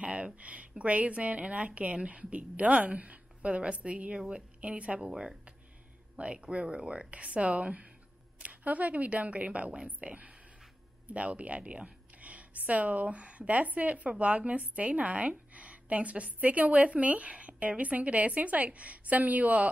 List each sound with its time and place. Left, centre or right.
0.0 s speech: right
5.1 s speech: centre; by 19.7 s right